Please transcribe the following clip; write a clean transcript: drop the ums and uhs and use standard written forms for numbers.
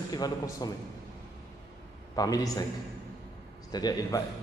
Qui va le consommer parmi les cinq. C'est-à-dire, il va.